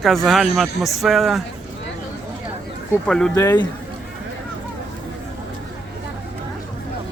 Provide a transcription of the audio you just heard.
Така загальна атмосфера, купа людей.